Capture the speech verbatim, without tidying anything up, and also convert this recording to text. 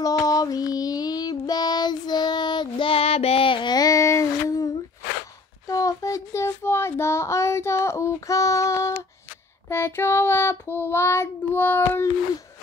Petrol One World.